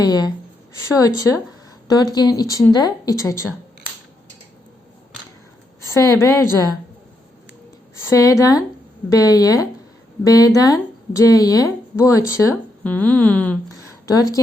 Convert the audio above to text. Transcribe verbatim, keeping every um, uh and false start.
Şu açı dörtgenin içinde iç açı. F B C. F'den B'ye, B'den C'ye bu açı. Hmm. Dörtgen.